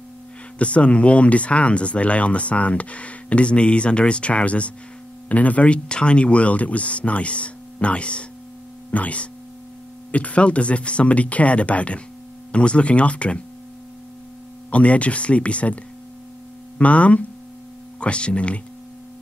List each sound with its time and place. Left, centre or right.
0.6 s speech: left
14.7 s speech: left